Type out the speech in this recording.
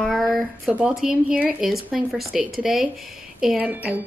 Our football team here is playing for state today, and I